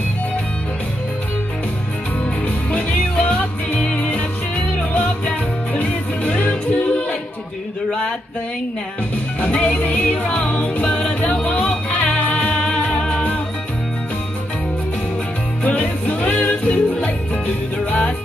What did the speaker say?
When you walked in, I should have walked out, but it's a little too late to do the right thing now. I may be wrong, but I don't want out. Well, it's a little too late to do the right